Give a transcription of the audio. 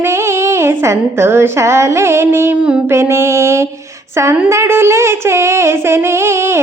సంతోషాలే నింపెనే, సందడులే చేసెనే.